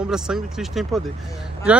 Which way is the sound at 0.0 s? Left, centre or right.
Centre.